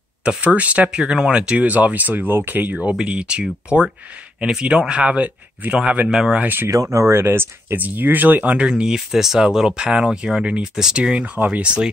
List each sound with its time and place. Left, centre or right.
0.2 s speech: centre
2.8 s speech: centre
6.0 s speech: centre
6.4 s speech: right
6.7 s speech: right
8.5 s speech: centre